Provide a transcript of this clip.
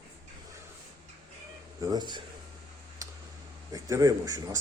Evet. Beklemeyin boşuna.